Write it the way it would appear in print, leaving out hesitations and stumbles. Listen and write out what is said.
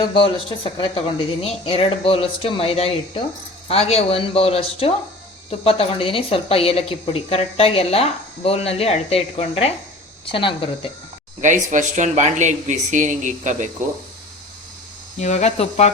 ಬೌಲಷ್ಟು ಸಕ್ಕರೆ ತೊಗೊಂಡಿದ್ದೀನಿ, 2 ಬೌಲಷ್ಟು ಮೈದಾ ಹಿಟ್ಟು, ಹಾಗೆ 1 ಬೌಲಷ್ಟು ತುಪ್ಪ ತೊಗೊಂಡಿದ್ದೀನಿ, ಸ್ವಲ್ಪ ಏಲಕ್ಕಿ ಪುಡಿ. ಕರೆಕ್ಟಾಗಿ ಎಲ್ಲ ಬೌಲ್ನಲ್ಲಿ ಅಳತೆ ಇಟ್ಕೊಂಡ್ರೆ ಚೆನ್ನಾಗಿ ಬರುತ್ತೆ. ಗೈಸ್, ಫಸ್ಟ್ ಒಂದು ಬಾಣಲೆ ಬಿಸಿ ನಿಂಗೆ ಇಕ್ಕಬೇಕು. ಇವಾಗ ತುಪ್ಪ.